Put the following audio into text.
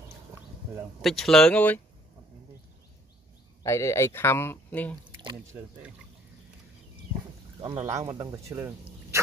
តិចឆ្លើងអើយអីខំនេះ មានឆ្លើងទេអត់ឡើងមិនដឹងតែឆ្លើង។